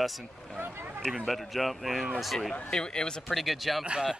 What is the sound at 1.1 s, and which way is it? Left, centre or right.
Speech, centre.